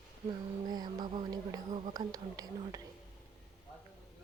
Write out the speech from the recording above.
ನಾವು ಹಂಗೆ ಅಂಬಾಭವಾನಿ ಗುಡಿಗೆ ಹೋಗ್ಬೇಕಂತ ಹೊಂಟೀವಿ ನೋಡ್ರಿ.